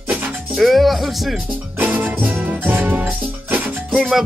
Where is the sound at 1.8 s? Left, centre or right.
Right.